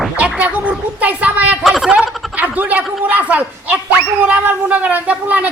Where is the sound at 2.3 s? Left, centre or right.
Right.